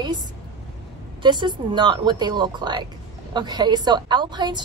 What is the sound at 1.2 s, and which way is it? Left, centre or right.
A woman's voice, centre.